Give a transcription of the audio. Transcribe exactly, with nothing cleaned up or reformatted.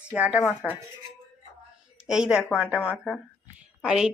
আটা মাখা, এই দেখো আটা মাখা। আর এই।